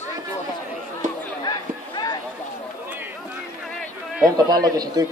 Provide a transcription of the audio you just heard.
Honka Pallokissat.